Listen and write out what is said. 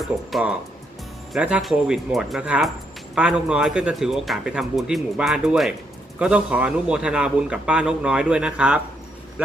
กกอก และถ้าโควิดหมดนะครับ ป้านกน้อยก็จะถือโอกาสไปทำบุญที่หมู่บ้านด้วย ก็ต้องขออนุโมทนาบุญกับป้านกน้อยด้วยนะครับ